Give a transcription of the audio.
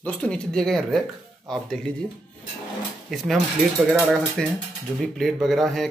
दोस्तों नीचे दिए गए रैक आप देख लीजिए, इसमें हम प्लेट वगैरह लगा सकते हैं। जो भी प्लेट वगैरह है,